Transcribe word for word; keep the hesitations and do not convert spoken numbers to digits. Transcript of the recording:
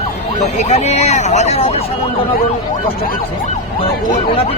তো এখানে হাজার হাজার সাধারণ জনগণ কষ্ট করছে। তো ও- ওনাদের।